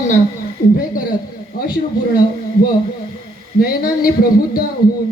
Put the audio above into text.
उभे करत अश्रुपूर्ण व नयनांनी प्रबुद्ध होऊन.